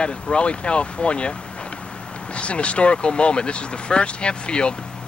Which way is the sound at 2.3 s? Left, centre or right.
Left.